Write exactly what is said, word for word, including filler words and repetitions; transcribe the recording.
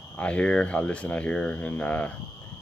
I hear, I listen, I hear, and uh,